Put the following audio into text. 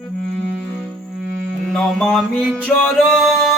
নমামি চরণ।